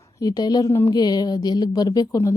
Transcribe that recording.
ಈ ಟೈಲರು ನಮಗೆ ಅದು ಎಲ್ಲಿಗೆ ಬರಬೇಕು ಅನ್ನೋದು.